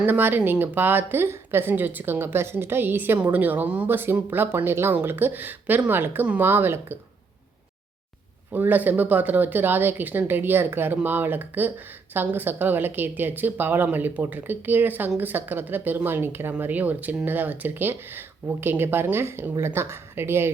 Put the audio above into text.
அந்த மாதிரி நீங்கள் பார்த்து பிசைஞ்சு வச்சுக்கோங்க. பிசைஞ்சிட்டா ஈஸியாக முடிஞ்சிடும். ரொம்ப சிம்பிளாக பண்ணிடலாம். உங்களுக்கு பெருமாளுக்கு மாவிளக்கு ஃபுல்லாக செம்பு பாத்திரம் வச்சு ராதாகிருஷ்ணன் ரெடியாக இருக்கிறாரு மாவிளக்குக்கு. சங்கு சக்கரம் விளக்கு ஏற்றியாச்சு. பவளமல்லி போட்டிருக்கு. கீழே சங்கு சக்கரத்தில் பெருமாள் நிற்கிற மாதிரியே ஒரு சின்னதாக வச்சுருக்கேன். ஓகே, இங்கே பாருங்கள், இவ்வளோ தான் ரெடி ஆகிடுச்சு.